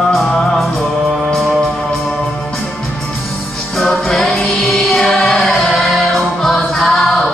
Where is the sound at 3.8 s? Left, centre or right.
Centre.